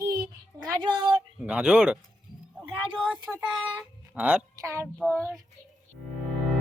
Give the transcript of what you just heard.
গাজর। গাজর। গাজর, শসা। আর? তারপর।